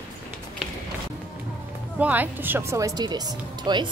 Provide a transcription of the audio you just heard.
Why do shops always do this? Toys.